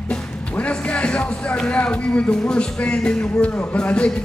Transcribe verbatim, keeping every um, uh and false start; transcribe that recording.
When us guys all started out, we were the worst band in the world, but I think.